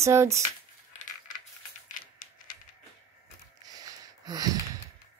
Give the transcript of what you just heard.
Episodes.